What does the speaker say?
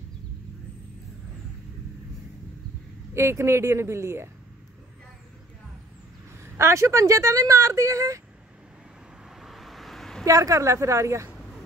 ایہہ کینیڈین بلی ہے۔ آشو، پنجے تاں نہیں ماردی ایہہ؟ پیار کر لے فیر آریا۔